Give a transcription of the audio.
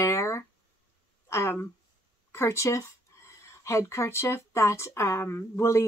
Kerchief, head kerchief that Woolly